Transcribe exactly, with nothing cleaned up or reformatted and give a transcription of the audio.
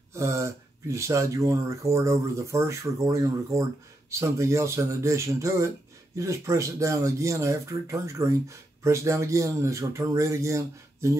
Uh, if you decide you want to record over the first recording and record something else in addition to it, you just press it down again after it turns green. Press it down again, and it's gonna turn red again. Then you